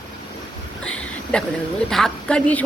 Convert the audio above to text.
দেখো দেখো, বলে ধাক্কা দিয়ে।